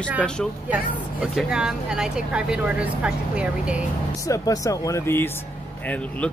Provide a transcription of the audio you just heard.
Special? Yes, Instagram, and I take private orders practically every day. Let's bust out one of these and look.